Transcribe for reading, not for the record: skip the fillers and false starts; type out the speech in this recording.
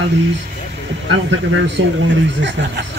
Of these. I don't think I've ever sold one of these this fast.